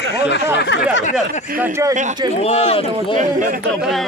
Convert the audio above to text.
Ребят, скачайте учебник.